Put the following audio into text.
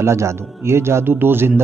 जादू। ये जादू दो जिंदा।